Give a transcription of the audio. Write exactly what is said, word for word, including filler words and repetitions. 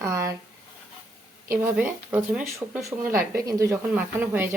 আর এভাবে প্রথমে শুকনো শুকনো লাগবে, কিন্তু যখন মাখানো হয়ে যাবে।